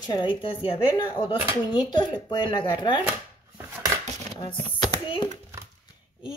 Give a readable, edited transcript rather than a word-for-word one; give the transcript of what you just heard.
Cucharaditas de avena o dos puñitos le pueden agarrar. Así. Y